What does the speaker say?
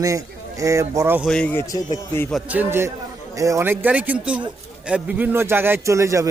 বড় হয়ে গেছে, দেখতেই পাচ্ছেন যে অনেক গাড়ি কিন্তু বিভিন্ন জায়গায় চলে যাবে।